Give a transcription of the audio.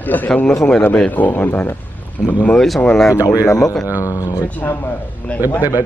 Không, nó không phải là bể cổ hoàn toàn ạ. Mới xong là làm mốc ấy. Đây bể.